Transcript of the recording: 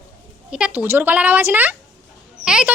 এটা তোজোর গলার আওয়াজ না? এই তো।